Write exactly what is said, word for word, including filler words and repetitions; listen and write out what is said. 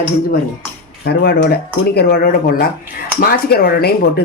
செஞ்சு பாருங்கள். கருவாடோட, கூனி கருவாடோட போடலாம், மாசி கருவாடோடையும் போட்டு.